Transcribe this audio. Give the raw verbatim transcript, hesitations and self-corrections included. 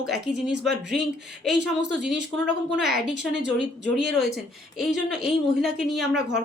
একই জিনিস বা ড্রিঙ্ক, এই সমস্ত জিনিস কোনো রকম কোনো অ্যাডিকশানে জড়িয়ে জড়িয়ে রয়েছেন। এই জন্য এই মহিলাকে নিয়ে আমরা ঘর।